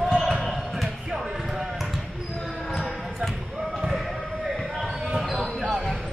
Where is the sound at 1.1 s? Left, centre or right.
Centre.